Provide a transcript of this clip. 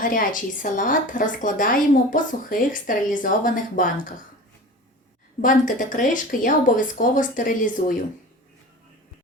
Гарячий салат розкладаємо по сухих стерилізованих банках. Банки та кришки я обов'язково стерилізую.